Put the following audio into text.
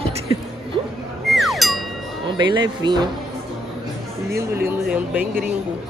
Bem levinho. Lindo, lindo, lindo. Bem gringo.